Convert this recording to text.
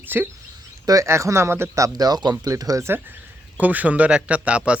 তো এখন আমাদের তাপ দেওয়া কমপ্লিট হয়েছে। খুব সুন্দর একটা তাপ আছে।